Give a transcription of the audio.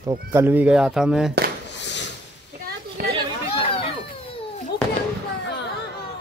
तो कल भी गया था मैं।